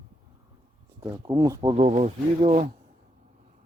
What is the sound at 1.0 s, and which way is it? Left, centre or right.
Speech, centre.